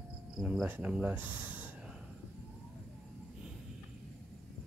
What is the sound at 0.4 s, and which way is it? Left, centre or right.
Speech, centre.